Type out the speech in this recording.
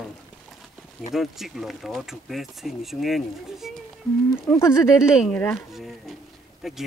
2001ལོར་ཟླ་བ་6པའི་ཚེས་25འི་ཉིན་རེད། ཁོ་ཚོ་དེ་སླེབས་ཡིན་ར། རེད། ད།